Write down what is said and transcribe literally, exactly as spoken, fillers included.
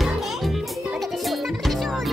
Look at the shoes. Stop, look at the shoes.